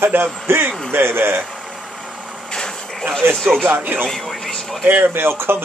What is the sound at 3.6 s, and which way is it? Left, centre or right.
Speech, right.